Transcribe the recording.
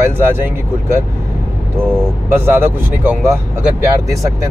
Files आ जाएंगी खुलकर। तो बस ज़्यादा कुछ नहीं कहूँगा, अगर प्यार दे सकते हैं।